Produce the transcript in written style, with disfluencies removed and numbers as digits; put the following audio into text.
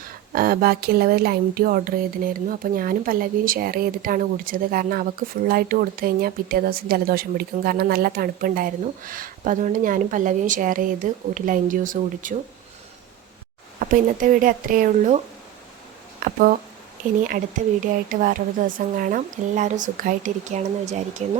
ബാക്കിയുള്ളവർ lime tea order ചെയ്തിനായിരുന്നു. അപ്പോൾ ഞാനും പല്ലവിയും ഷെയർ ചെയ്തിട്ടാണ് കുടിച്ചത്. കാരണം അവൾക്ക് ഫുള്ളായിട്ട് കൊടുത്തു കഴിഞ്ഞാൽ പിറ്റേ ദിവസം ജലദോഷം പിടിക്കും. കാരണം നല്ല തണുപ്പുണ്ടായിരുന്നു. അപ്പോൾ അതുകൊണ്ട് ഞാനും പല്ലവിയും ഷെയർ ചെയ്ത് ഒരു ലൈം ജ്യൂസ് കുടിച്ചു. അപ്പോൾ ഇന്നത്തെ വീഡിയോ അത്രയേ ഉള്ളൂ. അപ്പോൾ ഇനി അടുത്ത വീഡിയോ ആയിട്ട് വേറൊരു ദിവസം കാണാം. എല്ലാവരും സുഖമായിട്ടിരിക്കുകയാണെന്ന് വിചാരിക്കുന്നു.